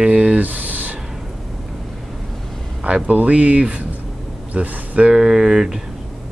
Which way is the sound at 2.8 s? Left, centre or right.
Right.